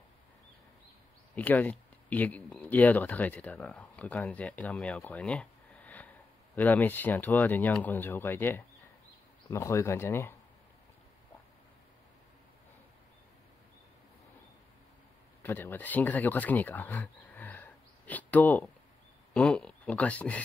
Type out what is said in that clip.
いきなり、レア度が高いって言ったな。こういう感じで、裏面はこれね。裏メッシはとあるにゃんこの紹介で、まあこういう感じだね。待って、待って、進化先おかしくねえか。人、うん、おかしい。